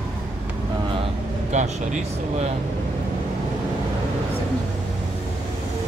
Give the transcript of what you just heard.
Каша рисовая.